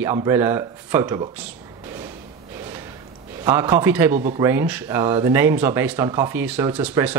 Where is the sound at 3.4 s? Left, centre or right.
Centre.